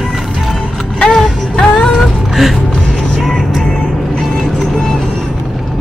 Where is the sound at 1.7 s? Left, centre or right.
Left.